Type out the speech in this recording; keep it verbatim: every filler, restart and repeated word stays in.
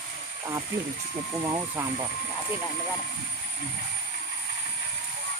കാപ്പി കുടിച്ചു, ഉപ്പുമാവും സാമ്പാറും. കാപ്പിയില്ല, അന്നദാനം.